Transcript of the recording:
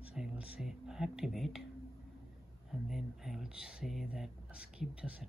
So I will say activate, and then I will say that skip the setup.